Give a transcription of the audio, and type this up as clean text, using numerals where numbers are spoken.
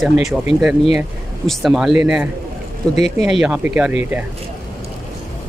हमने शॉपिंग करनी है, कुछ सामान लेना है, तो देखते हैं यहाँ पे क्या रेट है।